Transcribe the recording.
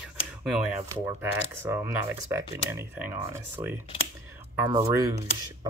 We only have 4 packs, so I'm not expecting anything, honestly. Armarouge,